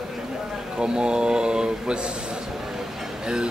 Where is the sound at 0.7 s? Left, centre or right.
Right.